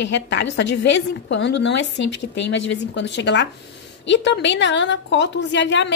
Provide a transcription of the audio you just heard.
Retalhos, tá? De vez em quando, não é sempre que tem, mas de vez em quando chega lá. E também na Ana Cottons e